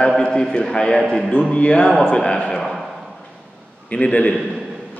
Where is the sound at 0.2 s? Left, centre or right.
Centre.